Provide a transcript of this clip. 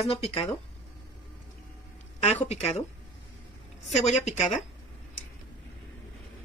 Durazno picado, ajo picado, cebolla picada.